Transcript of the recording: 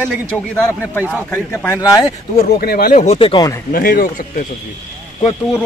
लेकिन चौकीदार अपने पैसा खरीद के पहन रहा है, तो वो रोकने वाले होते कौन है? नहीं रोक सकते सर जी। कोई तो।